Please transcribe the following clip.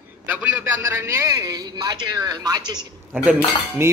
డబ్బులు దొబ్బేస్తున్నారని మార్చేసి. అంటే మీ.